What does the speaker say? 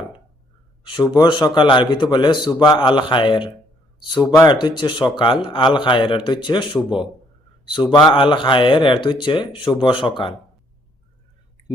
শুভ সকাল আরবিতে বলে সুবা আল খায়ের। সুবা অর্থ হচ্ছে সকাল, আল খায়ের অর্থ হচ্ছে শুভ। সুবা আল খায়ের অর্থ হচ্ছে শুভ সকাল।